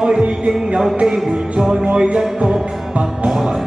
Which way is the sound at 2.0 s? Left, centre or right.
Right.